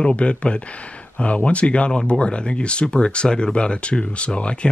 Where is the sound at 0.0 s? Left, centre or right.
Left.